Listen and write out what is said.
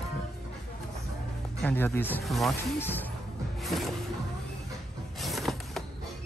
And you have these Huaraches.